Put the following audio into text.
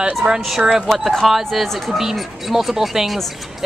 We're unsure of what the cause is. It could be multiple things.